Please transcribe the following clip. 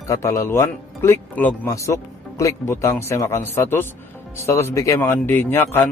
Kata laluan, klik log masuk, klik butang semakan status. Status BKM akan dinyahkan.